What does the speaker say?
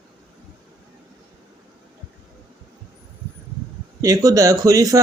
একদা খলিফা।